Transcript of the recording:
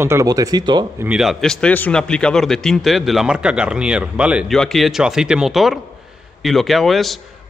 Contra el botecito, y mirad, este es un aplicador de tinte de la marca Garnier, ¿vale? Yo aquí he hecho aceite motor y lo que hago es